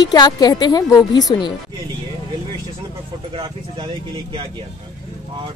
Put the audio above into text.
क्या कहते हैं वो भी सुनिए। के लिए रेलवे स्टेशन पर फोटोग्राफी शौचालय के लिए किया गया था और।